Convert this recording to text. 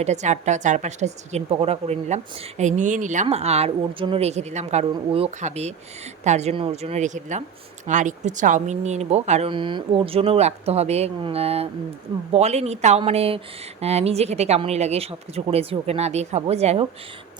4-5টা chicken pakora করে নিলাম, এই নিয়ে নিলাম। আর ওর জন্য রেখে দিলাম, কারণ ও খাবে, তার জন্য ওর জন্য রেখে দিলাম। আর একটু চাউমিন নিয়ে নেবো, কারণ ওর জন্যও রাখতে হবে। বলেনি তাও, মানে নিজে খেতে কেমনই লাগে, সব কিছু করেছি ওকে না দিয়ে খাবো। যাই হোক।